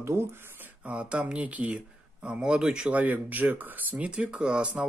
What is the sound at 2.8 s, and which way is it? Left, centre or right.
Speech, right.